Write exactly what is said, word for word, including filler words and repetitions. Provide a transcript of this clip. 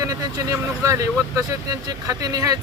नेत्यांची नेमणूक झाली व तसेच त्यांचे खातेनिहाय.